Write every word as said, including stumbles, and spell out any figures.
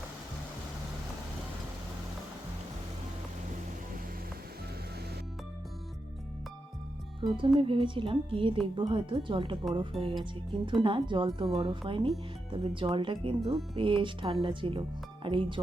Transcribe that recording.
প্রথমে ভেবেছিলাম গিয়ে দেখবো হয়তো জলটা বরফ হয়ে গেছে, কিন্তু না, জল তো বরফ হয়নি, তবে জলটা কিন্তু বেশ ঠান্ডা ছিল। আর এই জল।